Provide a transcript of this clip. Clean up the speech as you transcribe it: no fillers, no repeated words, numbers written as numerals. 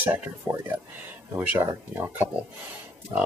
Actor for it yet. I wish our, a couple.